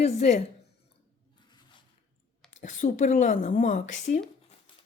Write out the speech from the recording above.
Алізе Суперлана Максі.